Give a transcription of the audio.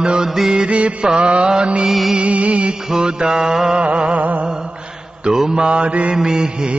নদীর পানি খোদা তোমার।